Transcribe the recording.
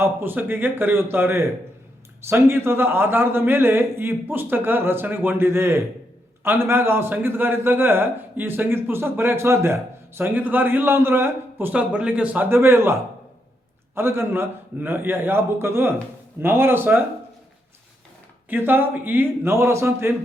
ಆ ಪುಸ್ತಕಕ್ಕೆ ಕರೆಯುತ್ತಾರೆ. ಸಂಗೀತದ ಆಧಾರದ ಮೇಲೆ ಈ ಪುಸ್ತಕ ರಚನೆಗೊಂಡಿದೆ. ಅಂದಮ್ಯಾಗ ಆ ಸಂಗೀತಗಾರ ಇದ್ದಾಗ ಈ ಸಂಗೀತ ಪುಸ್ತಕ ಬರೆಯೋಕ್ಕೆ ಸಾಧ್ಯ. ಸಂಗೀತಗಾರ ಇಲ್ಲ ಅಂದ್ರೆ ಪುಸ್ತಕ ಬರಲಿಕ್ಕೆ ಸಾಧ್ಯವೇ ಇಲ್ಲ. ಅದಕ್ಕೆ ಯಾವ ಬುಕ್ ಅದು? ನವರಸ, ಕಿತಾಬ್ ಈ ನವರಸ ಅಂತ ಏನು.